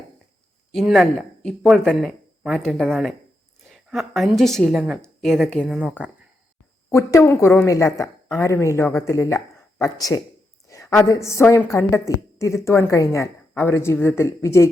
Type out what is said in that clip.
ഇന്നല്ല, ഇപ്പോൾ തന്നെ മാറ്റേണ്ടതാണ്. ആ 5 ശീലങ്ങൾ ഏതൊക്കെയെന്ന് നോക്കാം. കുറ്റവും കുറവുമില്ലാത്ത ആരും ഈ ലോകത്തിലില്ല. പക്ഷേ അത് സ്വയം കണ്ടെത്തി തിരുത്തുവാൻ കഴിഞ്ഞാൽ അവരുടെ ജീവിതത്തിൽ.